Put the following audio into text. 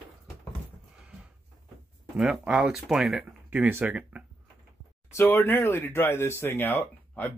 Well, I'll explain it. Give me a second. So ordinarily to dry this thing out, I